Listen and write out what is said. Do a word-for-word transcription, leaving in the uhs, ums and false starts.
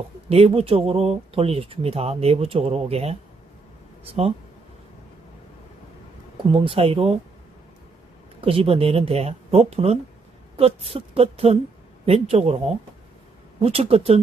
내부 쪽으로 돌려줍니다. 내부 쪽으로 오게. 그래서 구멍 사이로 끄집어내는데 로프는 끝, 끝은 왼쪽으로, 우측 끝은.